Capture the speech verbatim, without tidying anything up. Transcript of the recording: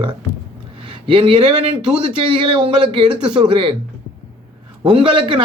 என் இறைவனின் தூது செய்திகளை உங்களுக்கு எடுத்து சொல்கிறேன். உங்களுக்கு.